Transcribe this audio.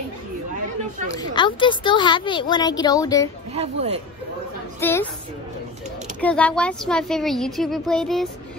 I hope they still have it when I get older. Have what? This. Because I watched my favorite YouTuber play this.